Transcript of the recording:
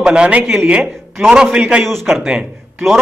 बनाने के लिए क्लोरोफिल का यूज करते हैं।